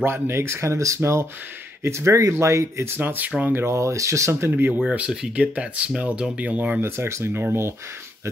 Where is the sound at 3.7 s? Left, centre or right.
Right.